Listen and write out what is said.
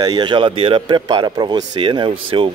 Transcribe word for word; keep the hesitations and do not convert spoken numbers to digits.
Aí a geladeira prepara para você, né, o seu.